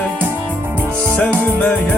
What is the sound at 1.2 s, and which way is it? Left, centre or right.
Music, left.